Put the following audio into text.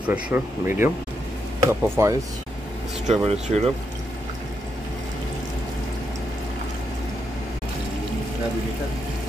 Fresher, medium, cup of ice, strawberry syrup.